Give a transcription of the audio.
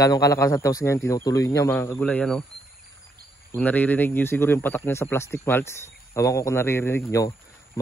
Ganong kalakas at tapos ngayon tinutuloy niya mga kagulay, ano. Kung naririnig niyo siguro yung patak niya sa plastic mulch, ewan ko kung naririnig niyo.